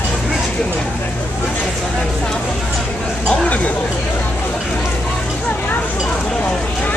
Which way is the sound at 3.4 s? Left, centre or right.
Left.